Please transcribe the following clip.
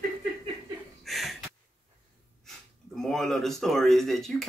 The moral of the story is that you